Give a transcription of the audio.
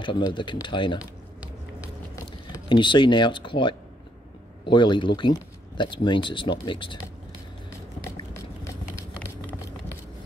Bottom of the container. And you see now it's quite oily looking. That means it's not mixed.